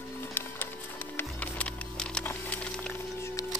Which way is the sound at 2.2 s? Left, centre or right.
Centre.